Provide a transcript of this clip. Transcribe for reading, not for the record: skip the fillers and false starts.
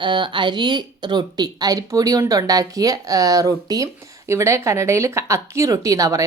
അരി റൊട്ടി, അരിപ്പൊടി കൊണ്ടുണ്ടാക്കിയ റൊട്ടിയും ഇവിടെ കന്നഡയിൽ അക്കി റൊട്ടി എന്നാണ് പറയുന്നത്.